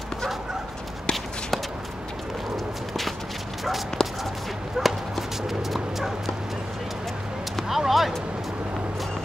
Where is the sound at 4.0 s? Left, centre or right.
Centre.